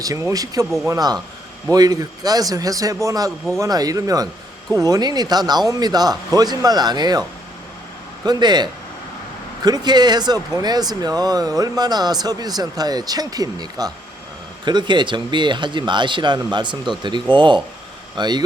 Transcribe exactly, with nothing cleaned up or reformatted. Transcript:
진공시켜 보거나 뭐 이렇게 가스 회수해 보거나, 보거나 이러면 그 원인이 다 나옵니다. 거짓말 안 해요. 근데 그렇게 해서 보냈으면 얼마나 서비스 센터에 창피입니까? 어, 그렇게 정비하지 마시라는 말씀도 드리고, 어, 이거.